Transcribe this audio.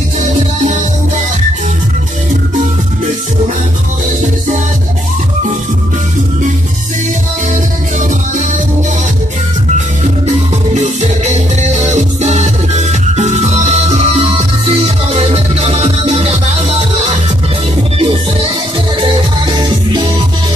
Charanga, es una cosa especial. Si yo le meto malanga, yo sé que te va a gustar. Si yo le meto malanga, caramba, yo sé que te va a gustar.